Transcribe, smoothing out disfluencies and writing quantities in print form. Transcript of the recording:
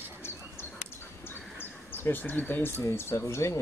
Конечно, такие таинственные сооружения.